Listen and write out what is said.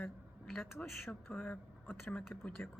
Для того, щоб отримати будь-яку